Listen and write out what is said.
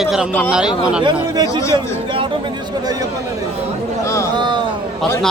అయితే రమ్మన్నారు, ఇవ్వను అంటున్నారు. 14.